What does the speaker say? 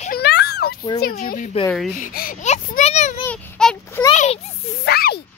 Close. Where would you be buried? It's literally in plain sight.